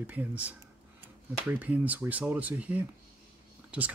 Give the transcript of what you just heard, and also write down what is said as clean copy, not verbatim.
Pins. The three pins we solder to here. Just